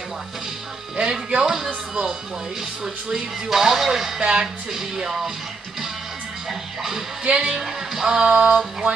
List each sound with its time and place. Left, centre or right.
0.9 s music: centre
2.8 s speech: centre
4.2 s speech: right
7.2 s speech: right